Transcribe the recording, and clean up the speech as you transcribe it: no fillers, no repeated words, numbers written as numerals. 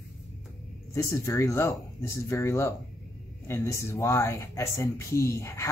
This is very low. This is very low. And this is why S&P.